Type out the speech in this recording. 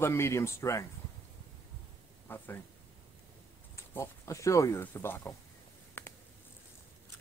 Than medium strength, I think. Well, I'll show you the tobacco.